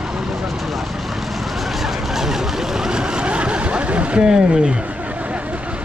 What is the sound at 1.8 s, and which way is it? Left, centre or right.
Vehicle, centre.